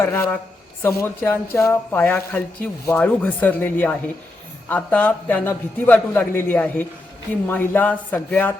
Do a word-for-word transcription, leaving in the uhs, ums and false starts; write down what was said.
करणारा समोरच्यांच्या पायाखालची वाळू घसरलेली आहे. आता त्यांना भीती वाटू लागलेली आहे की महिला सगळ्यात.